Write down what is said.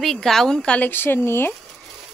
Gown collection নিয়ে।